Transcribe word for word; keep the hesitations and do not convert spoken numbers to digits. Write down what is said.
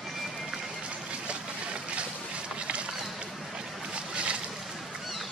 (no speech)